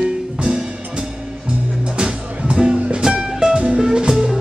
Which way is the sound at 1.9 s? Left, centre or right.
Right.